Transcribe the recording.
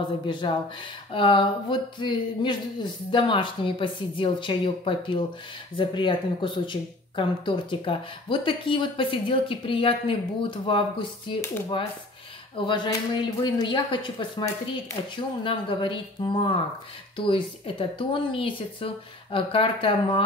Забежал. Вот с домашними посидел, чаек попил за приятным кусочком тортика. Вот такие вот посиделки приятные будут в августе у вас, уважаемые львы. Но я хочу посмотреть, о чем нам говорит маг. То есть это тон месяцу, карта.